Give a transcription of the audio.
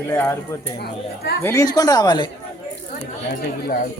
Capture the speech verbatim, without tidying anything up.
ఆరిపోతాయి మళ్ళీ. వెలిగించుకొని రావాలి. Battery bill.